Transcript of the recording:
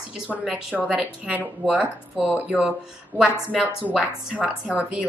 You just want to make sure that it can work for your wax melts or wax tarts, however you